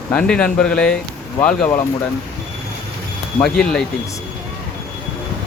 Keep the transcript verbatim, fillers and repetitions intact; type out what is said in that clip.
நன்றி நண்பர்களே, வாழ்க வளமுடன். மகிழ் லைட்டிங்ஸ்.